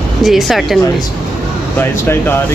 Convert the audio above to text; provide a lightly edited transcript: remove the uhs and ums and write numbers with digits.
जी, satin में। Price tag आ रही।